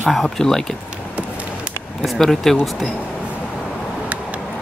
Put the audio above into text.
I hope you like it. Espero y te guste.